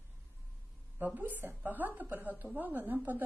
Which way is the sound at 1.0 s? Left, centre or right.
Right.